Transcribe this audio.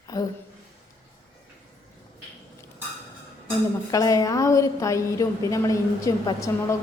എന്റെ മക്കളെ, ആ ഒരു തൈരും പിന്നെ നമ്മൾ ഇഞ്ചും പച്ചമുളകും.